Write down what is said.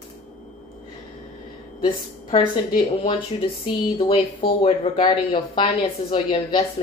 This person didn't want you to see the way forward regarding your finances or your investment.